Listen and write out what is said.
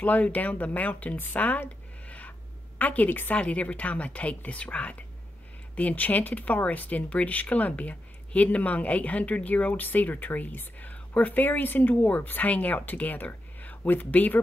Flow down the mountainside. I get excited every time I take this ride. The Enchanted Forest in British Columbia, hidden among 800-year-old cedar trees, where fairies and dwarves hang out together, with beaver